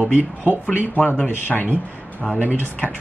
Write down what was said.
Hopefully one of them is shiny. Let me just catch